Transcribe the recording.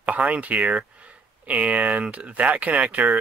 behind here, and that connector